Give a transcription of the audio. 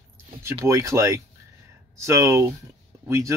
It's your boy Clay. So we just